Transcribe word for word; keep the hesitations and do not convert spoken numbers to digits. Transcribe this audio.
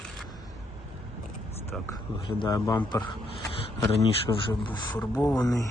Ось так виглядає бампер. Раніше вже був фарбований.